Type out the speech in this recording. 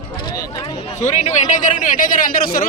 సూర్య, నువ్వు ఎంట జరుగు, నువ్వు ఎంట జరుగు, అందరూ వస్తారు.